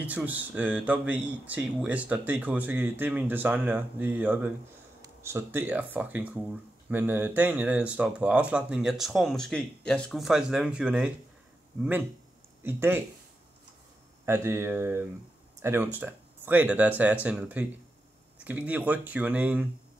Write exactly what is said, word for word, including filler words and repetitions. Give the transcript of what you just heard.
Vitus, øh, W I T U S punktum D K, så kan I, det er min designlærer lige i øjeblikket. Så det er fucking cool. Men øh, dagen i dag står på afslapning. Jeg tror måske, jeg skulle faktisk lave en Q and A. Men i dag er det, øh, er det onsdag. Fredag, der tager jeg til N L P. Skal vi ikke lige rykke Q and A'en?